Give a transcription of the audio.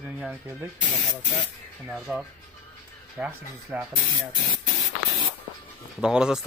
O'rgangani keldik. Xudo xohlasa, hunardor yaxshi bizneslar qilish niyatimiz. Xudo xohlasa.